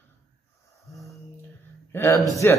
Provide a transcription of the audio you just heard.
بزاف.